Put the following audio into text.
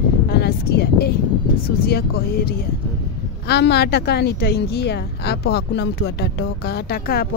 Anasikia Suzy yako area. Ama hata kaa nitaingia hapo hakuna mtu atatoka, atakaa hapo.